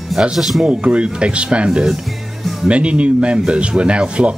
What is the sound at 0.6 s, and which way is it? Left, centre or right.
A man's voice, right.